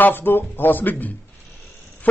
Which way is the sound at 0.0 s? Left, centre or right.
Left.